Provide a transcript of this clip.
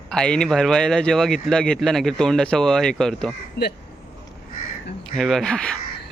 आईने भरवायला जेव्हा घेतलं घेतलं ना की तोंड असं हे करतो. हे बघा.